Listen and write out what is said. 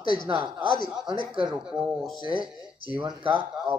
उत्तेजना आदि अनेक रूपों से जीवन का।